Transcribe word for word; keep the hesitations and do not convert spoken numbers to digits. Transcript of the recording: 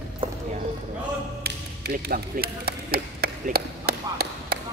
Ya, terus. Flick bang, flick, flick, flick.